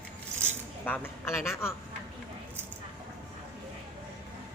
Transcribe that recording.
เบาไหมอะไรนะอ้อ